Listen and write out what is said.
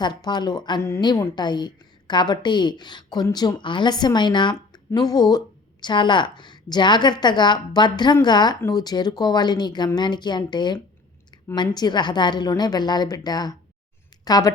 సర్పాలు అన్నీ ఉంటాయి. కాబట్టి కొంచెం ఆలస్యమైనా నువ్వు చాలా జాగ్రత్తగా భద్రంగా నువ్వు చేరుకోవాలి నీ గమ్యానికి అంటే మంచి రహదారిలోనే వెళ్ళాలి బిడ్డ. కాబట్టి.